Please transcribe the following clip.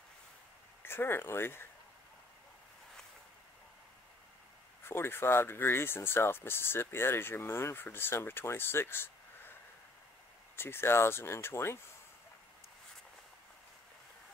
Currently 45 degrees in South Mississippi. That is your moon for December 26, 2020.